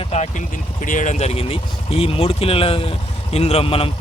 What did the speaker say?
టాకీని దీనికి పిడియడం జరిగింది. ఈ 3 కిలోల ఇందులో మనం